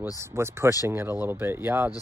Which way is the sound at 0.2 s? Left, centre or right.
Centre.